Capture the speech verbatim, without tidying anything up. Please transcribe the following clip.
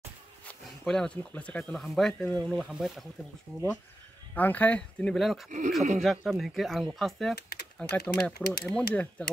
Poila no chini kuplaisa Kaitorno hambai tei nono hambai takhuk tei bukhuk songno. Ang khai tini belai no khatungjak, tamni hinkhe ang bo first ang Kaitor maya phuru emon je jaga.